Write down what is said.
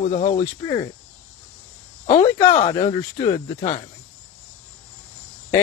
With the Holy Spirit. Only God understood the timing.